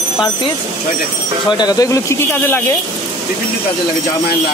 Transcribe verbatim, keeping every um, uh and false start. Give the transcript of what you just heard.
Per piece ছয় টাকা। ছয় টাকা। তো এগুলো কি কি কাজে লাগে? বিভিন্ন কাজে লাগে, জামায়।